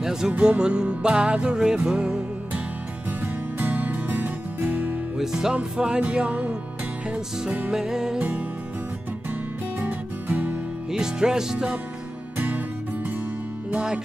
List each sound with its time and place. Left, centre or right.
0.0 s music: centre
3.1 s music: right
5.1 s music: centre
5.6 s music: right
7.7 s music: centre
8.2 s music: right
10.9 s music: centre
12.4 s music: right